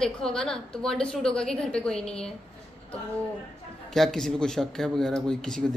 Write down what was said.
देखा होगा ना तो वो अंडरस्टूड होगा कि घर पे कोई नहीं है, तो वो। क्या किसी पे कोई शक है वगैरह, कोई किसी को?